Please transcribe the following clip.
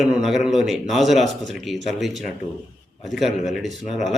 నగరంలోని నాజర్ ఆసుపత్రికి తరలించినట్టు అధికారులు వెల్లడిస్తున్నారు.